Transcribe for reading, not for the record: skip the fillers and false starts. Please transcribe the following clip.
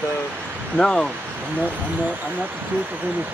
No, I'm not the chief of anything.